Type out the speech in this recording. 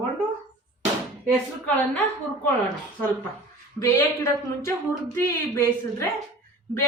ತಗೊಂಡು ಹೆಸ್ರು ಕಾಳನ್ನು ಹುರ್ಕೊಳ್ಳೋಣ. ಸ್ವಲ್ಪ ಬೇಯಕ್ಕಿಡೋಕೆ ಮುಂಚೆ ಹುರಿದು ಬೇಯಿಸಿದ್ರೆ.